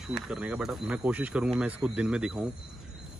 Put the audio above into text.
Shoot करने का, but मैं कोशिश करूँगा मैं इसको दिन में दिखाऊँ।